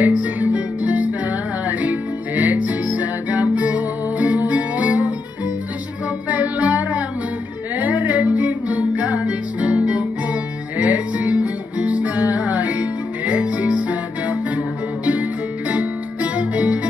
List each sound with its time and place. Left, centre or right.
0.0 s music: right
6.2 s music: right
15.7 s music: centre